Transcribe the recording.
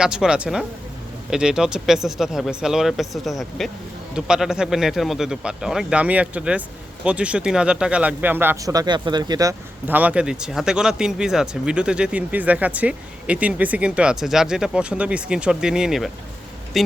কাজ করা আছে না? এই যে এটা হচ্ছে প্যাসেজটা থাকবে, সালোয়ারের প্যাসেজটা থাকবে, দুপাট্টাটা থাকবে নেটের মধ্যে দুপাট্টা। অনেক দামি একটা ড্রেস, 2500-3000 টাকা লাগবে। আমরা 800 টাকায় আপনাদেরকে এটা ধামাকে দিচ্ছি। হাতে গোনা 3 পিস আছে, ভিডিওতে যে 3 পিস দেখাচ্ছি এই 3 পিসই কিন্তু আছে। যার যেটা পছন্দ হবে স্ক্রিনশট দিয়ে নিয়ে নেবেন। 3।